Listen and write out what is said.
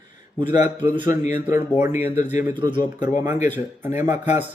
ગુજરાત પ્રદૂષણ નિયંત્રણ બોર્ડની અંદર જે મિત્રો જોબ કરવા માંગે છે અને એમાં ખાસ.